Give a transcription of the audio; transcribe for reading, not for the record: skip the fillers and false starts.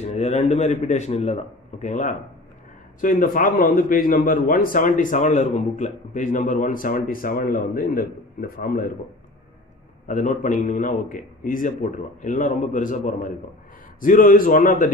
இது ரெண்டுமே ரிப்பீட்டேஷன் இல்லை தான், ஓகேங்களா? ஸோ இந்த ஃபார்முலா வந்து பேஜ் நம்பர் 177இல் இருக்கும் புக்கில். பேஜ் நம்பர் 177இல் வந்து இந்த ஃபார்முலா இருக்கும். அதை நோட் பண்ணிக்கிட்டீங்கன்னா ஓகே, ஈஸியாக போட்டுடலாம். இல்லைன்னா ரொம்ப பெருசாக போகிற மாதிரி இருக்கும். Zero is one of the